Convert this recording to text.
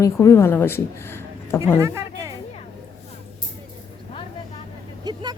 আমি খুবই ভালোবাসি আতা ফল।